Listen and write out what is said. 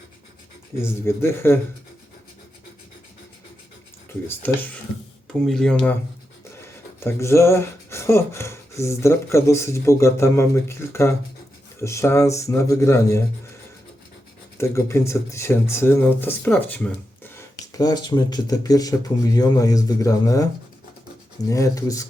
Jest dwie dychy. Tu jest też pół miliona. Także zdrapka dosyć bogata. Mamy kilka szans na wygranie tego 500 tysięcy. No to sprawdźmy. Sprawdźmy, czy te pierwsze pół miliona jest wygrane. Nie, tu jest.